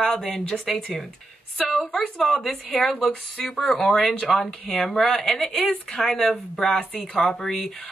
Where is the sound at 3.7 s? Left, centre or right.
Centre.